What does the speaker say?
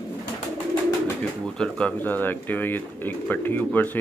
देखिए कबूतर काफ़ी ज़्यादा एक्टिव है। ये एक पट्टी ऊपर से।